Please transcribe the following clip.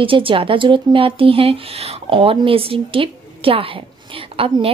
चीज़ें ज़्यादा ज़रूरत में आती हैं और मेजरिंग टेप क्या है। अब।